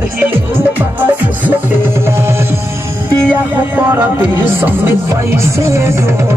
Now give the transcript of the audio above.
उपास सुतेला। पिया हो परदेस में कैसे।